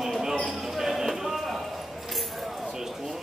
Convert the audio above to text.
Melbourne, knockout Daniel. First tournament.